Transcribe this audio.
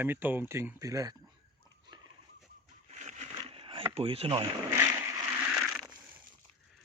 ไม่โตจริงปีแรก ให้ปุ๋ยซะหน่อย